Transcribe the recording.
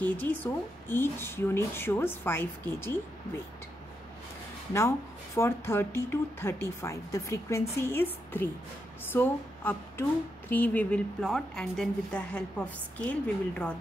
kg. So each unit shows 5 kg weight. Now for 30 to 35, the frequency is 3. So up to 3 we will plot, and then with the help of scale we will draw.